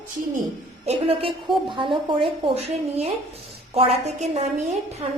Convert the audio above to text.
চিনি। এগুলোকে খুব ভালো করে কষে নিয়ে কড়া থেকে নামিয়ে ঠান্ডা।